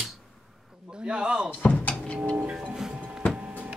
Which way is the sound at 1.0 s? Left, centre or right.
Centre.